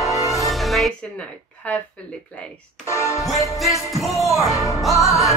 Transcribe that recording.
Amazing note, perfectly placed. With this poor.